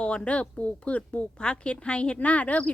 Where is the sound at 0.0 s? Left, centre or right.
Left.